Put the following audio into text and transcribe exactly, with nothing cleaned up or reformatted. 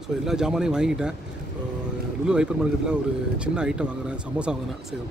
So எல்லா ஜாமானையும் வாங்கிட்டேன். Lulu hyper மார்க்கெட்டில் ஒரு சின்ன ஐட்டம் வாங்குறேன், சமோசா வாங்குறேன். சரி.